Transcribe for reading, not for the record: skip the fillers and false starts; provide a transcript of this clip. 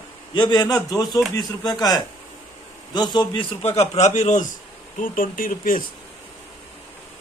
ये भी है ना 220 रुपए का है, 220 रुपए का प्राबी रोज, 220 रुपीज।